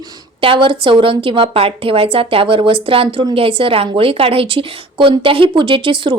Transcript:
त्यावर चौरंग किंवा पाट ठेवायचा, त्यावर वस्त्र अंथरून घ्यायचं, रांगोळी काढायची. कोणत्याही पूजेची सुरुवात.